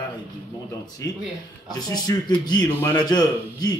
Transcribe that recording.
Et du monde entier. Oui, je suis sûr que Guy, le manager, Guy,